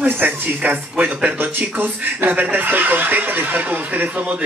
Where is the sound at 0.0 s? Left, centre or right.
Right.